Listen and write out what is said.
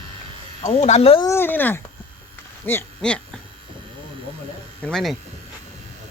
เอาดันเลยนี่นะ เนี่ย เห็นไหมนี่